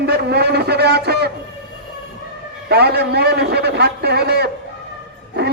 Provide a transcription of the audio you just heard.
মোড়ল হিসেবে আছেন, তাহলে মোড়ল হিসেবে থাকতে হলে।